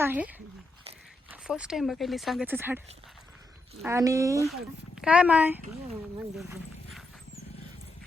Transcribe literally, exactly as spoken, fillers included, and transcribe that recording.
आहे. First time बघायली सागाचं झाड. आणि काय माय?